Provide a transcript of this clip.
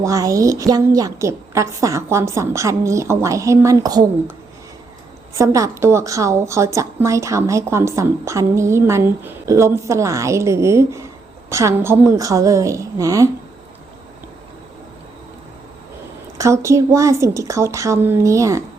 ไว้ ยังอยากเก็บรักษาความสัมพันธ์นี้เอาไว้ให้มั่นคง สำหรับตัวเขาเขาจะไม่ทำให้ความสัมพันธ์นี้มันล่มสลายหรือ พังเพราะมือเขาเลยนะ เขาคิดว่าสิ่งที่เขาทำเนี่ย